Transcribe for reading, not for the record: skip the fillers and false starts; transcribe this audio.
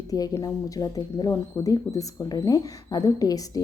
ರೀತಿಯಾಗಿ ನಾವು ಮುಚ್ಚಳ ತೆಗೆದ್ಮೇಲೆ ಒಂದು ಕುದಿ ಕುದಿಸ್ಕೊಂಡ್ರೇ ಅದು ಟೇಸ್ಟಿ.